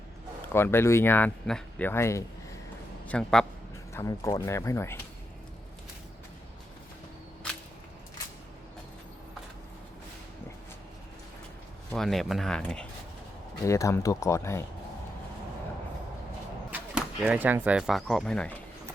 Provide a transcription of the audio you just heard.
ก่อนไปลุยงานนะ เดี๋ยวให้ ช่างปั๊บทำกอดแหนบให้หน่อย เพราะว่าแหนบมันห่างไง เดี๋ยวจะทำตัวกอดให้ เดี๋ยวให้ช่างใส่ฝาครอบให้หน่อย